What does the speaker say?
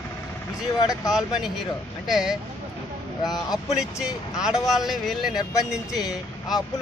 Vijayawada call money hero అంటే అప్పులు ఇచ్చి ఆడవాళ్ళని వీళ్ళని నిర్బంధించి ఆ అప్పులు.